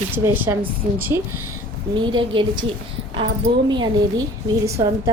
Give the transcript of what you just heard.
Situations నుంచి మీరే గెలిచి ఆ భూమి అనేది వీరి సొంత.